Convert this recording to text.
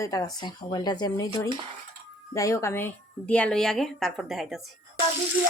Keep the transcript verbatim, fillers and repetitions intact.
আছে মোবাইলটা যেমনি ধরি। যাই হোক, আমি দিয়া লই আগে, তারপর দেখাইতেছি।